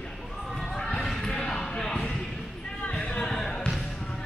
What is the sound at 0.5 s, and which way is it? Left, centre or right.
Basketball bounce, centre.